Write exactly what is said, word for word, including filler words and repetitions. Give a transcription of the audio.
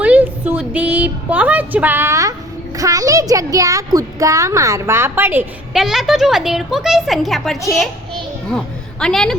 સુધી પહોંચવા ખાલી જગ્યા કૂદકા મારવા પડે. પહેલા તો જુઓ, દેડકો કઈ સંખ્યા પર છે? હા, અને એને.